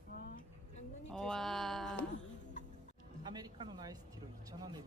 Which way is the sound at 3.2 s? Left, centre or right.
Centre.